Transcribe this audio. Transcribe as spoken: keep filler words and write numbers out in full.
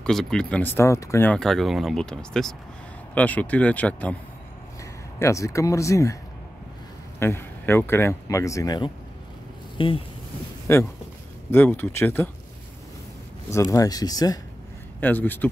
Тук за колите не става, тук няма как да го набутам, естествено. Трябваше да отида чак там. И аз викам, мързи ме. Е, ел крем магазинеро. И ево, две бутилчета за два и шейсет. И аз го изтупам.